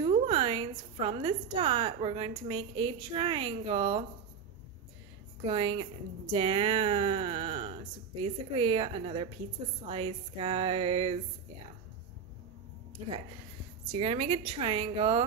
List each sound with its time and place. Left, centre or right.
0.0 s a woman's voice: centre
5.4 s speech: centre
13.9 s speech: centre